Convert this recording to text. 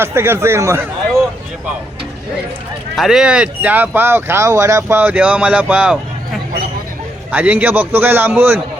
जास्त खर्च येईल मग. अरे त्या पाव खाव, वडापाव देवा मला पाव. अजिंक्य बघतो काय लांबून.